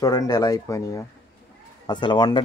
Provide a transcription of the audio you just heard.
చూడండి ఎలా అయిపోయినాయో అసలు. వండ.